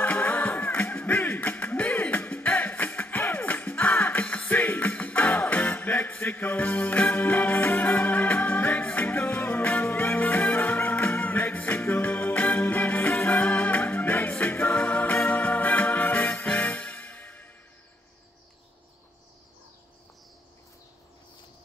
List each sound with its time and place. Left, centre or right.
0.0 s music: left
5.9 s music: left